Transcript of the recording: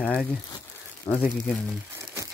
Tag. I don't think you can.